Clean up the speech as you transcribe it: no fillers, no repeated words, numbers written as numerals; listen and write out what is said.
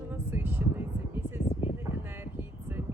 Насичений, це місяць зміни енергії, це